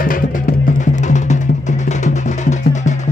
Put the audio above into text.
(no speech)